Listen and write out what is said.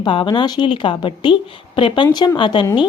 భావనాశీలి కాబట్టి ప్రపంచం అతన్ని.